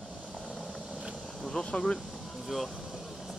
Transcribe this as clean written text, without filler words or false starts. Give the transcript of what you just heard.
Bonjour Changun. Bonjour.